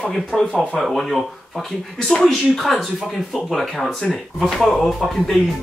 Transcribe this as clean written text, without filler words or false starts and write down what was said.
Fucking profile photo on your fucking... It's always you cunts with fucking football accounts, innit? With a photo of fucking Daley